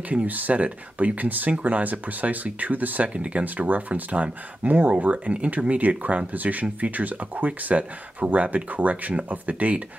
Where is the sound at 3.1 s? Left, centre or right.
Right.